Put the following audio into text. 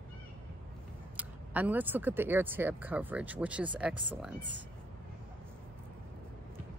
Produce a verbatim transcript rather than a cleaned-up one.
And let's look at the AirTab coverage, which is excellent.